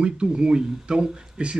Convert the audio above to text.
Muito ruim. Então, esses